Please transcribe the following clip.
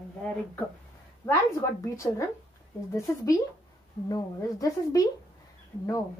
Very good. Where is got B, children? Is this is B? No. Is this is B? No.